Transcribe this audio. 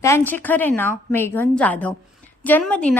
त्यांचे खरे नाव मेघन जाधव. जन्मदिना.